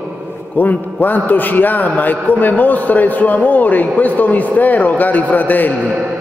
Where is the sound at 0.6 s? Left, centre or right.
Left.